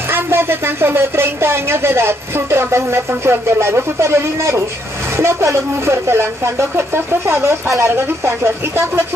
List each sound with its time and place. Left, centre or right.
0.1 s a woman's voice: right